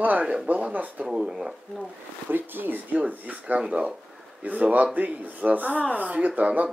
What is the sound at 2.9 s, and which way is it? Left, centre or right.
Speech, right.